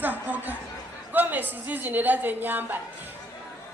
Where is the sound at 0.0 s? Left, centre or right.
Right.